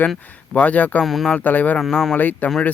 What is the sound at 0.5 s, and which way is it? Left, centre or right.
Speech, left.